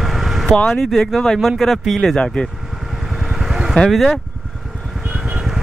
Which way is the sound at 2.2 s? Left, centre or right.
Centre.